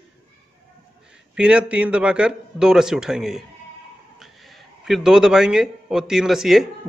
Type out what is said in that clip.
फिर यहाँ 3 दबाकर 2 रस्सी उठाएंगे ये, फिर 2 दबाएंगे और 3 रस्सी ये।